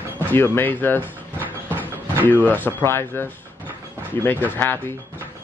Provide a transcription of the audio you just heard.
You amaze us. You surprise us. You make us happy.